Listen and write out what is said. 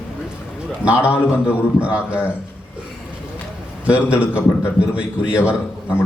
நாடாளுமன்ற உறுப்பினராக தேர்ந்தெடுக்கப்பட்ட பெருமைக்குரியவர்.